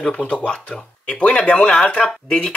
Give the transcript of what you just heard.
2.4. E poi ne abbiamo un'altra dedicata.